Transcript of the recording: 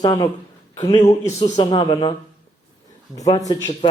Наостанок книгу Ісуса Навина, 24.